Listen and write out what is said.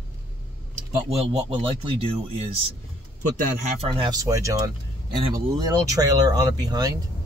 But what we'll likely do is put that half round half swedge on and have a little trailer on it behind.